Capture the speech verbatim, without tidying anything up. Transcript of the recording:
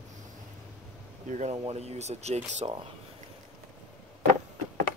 You're gonna wanna use a jigsaw.